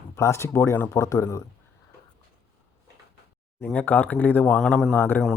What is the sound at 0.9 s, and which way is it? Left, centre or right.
Speech, left.